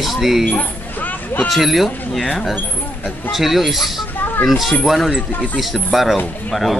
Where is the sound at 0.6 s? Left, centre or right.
Left.